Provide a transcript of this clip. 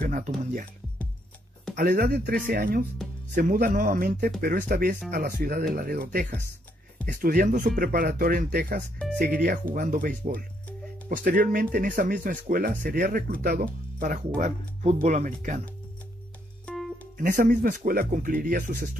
Campeonato Mundial. A la edad de 13 años se muda nuevamente, pero esta vez a la ciudad de Laredo, Texas. Estudiando su preparatoria en Texas, seguiría jugando béisbol. Posteriormente, en esa misma escuela sería reclutado para jugar fútbol americano. En esa misma escuela concluiría sus estudios.